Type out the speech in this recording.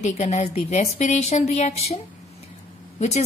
Taken as the respiration reaction, which is